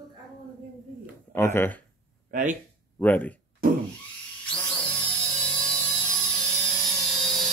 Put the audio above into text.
I don't want to be in the video. Okay. Ready? Ready. Boom.